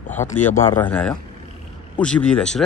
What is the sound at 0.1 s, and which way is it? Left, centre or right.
A man's voice, centre.